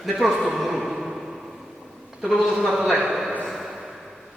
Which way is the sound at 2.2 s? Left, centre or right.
Centre.